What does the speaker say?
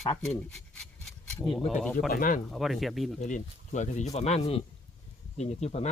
ตักลิ้น ลิ้นมันก็สิอยู่ประมาณ เอาพอได้เสียบลิ้น เออ ลิ้น ถ้วยก็สิอยู่ประมาณนี้ ลิ้นก็สิอยู่ประมาณ